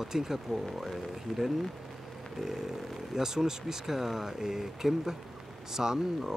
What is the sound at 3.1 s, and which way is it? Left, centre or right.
Speech, centre.